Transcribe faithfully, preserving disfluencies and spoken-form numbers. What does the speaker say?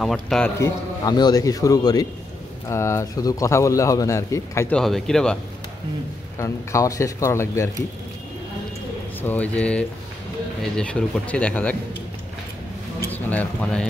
আমারটা আর কি, আমিও দেখি শুরু করি। শুধু কথা বললে হবে না আর কি, খাইতে হবে কিরে বা, কারণ খাওয়ার শেষ করা লাগবে আর কি। সো ওই যে এই যে শুরু করছি, দেখা যাক। বিসমিল্লাহির রহমানির রহিম।